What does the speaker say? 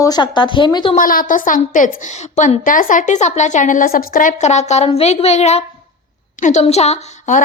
होऊ शकतात हे मी तुम्हाला आता सांगतेच, पण त्यासाठीच आपल्या चॅनलला सबस्क्राईब करा, कारण वेगवेगळ्या तुमच्या.